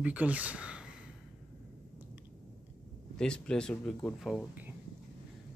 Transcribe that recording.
Cubicles. This place would be good for working.